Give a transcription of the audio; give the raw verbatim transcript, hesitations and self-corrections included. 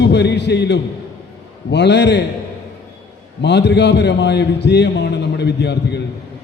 പരീക്ഷയിലും വളരെ മാതൃകാപരമായ വിജയമാണ് നമ്മുടെ വിദ്യാർത്ഥികൾ.